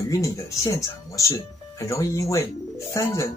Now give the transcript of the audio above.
与你的现场模式，很容易因为三人。